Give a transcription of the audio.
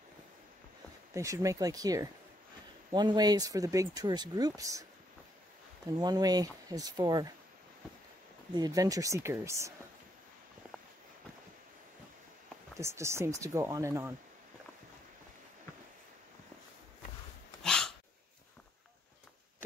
They should make like here. One way is for the big tourist groups, and one way is for the adventure seekers. This just seems to go on and on.